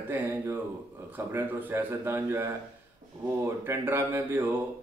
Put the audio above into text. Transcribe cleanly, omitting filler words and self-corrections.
हैं जो खबरें, तो सियासतदान जो है वो टेंडरा में भी हो।